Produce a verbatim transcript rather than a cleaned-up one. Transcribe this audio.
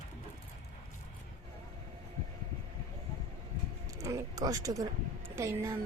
অনেক কষ্ট করে তাই না।